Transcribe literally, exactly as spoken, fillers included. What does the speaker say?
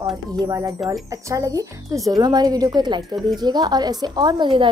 और ये वाला डॉल अच्छा लगे तो ज़रूर हमारे वीडियो को एक लाइक कर दीजिएगा और ऐसे और मज़ेदार।